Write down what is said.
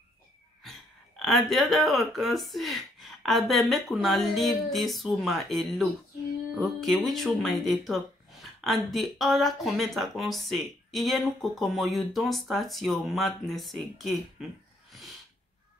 And the other one come say, abeg make una leave this woman alone. Okay, which woman dey talk? And the other commenter come say, Iyenu Kokomo, you don start your madness again.